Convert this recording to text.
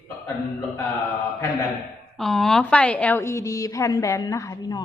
อันแผ่นแบน อ๋อ ไฟ LED แผ่นแบนนะคะพี่น้อง